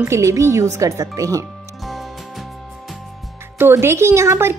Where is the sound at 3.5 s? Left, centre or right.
Right.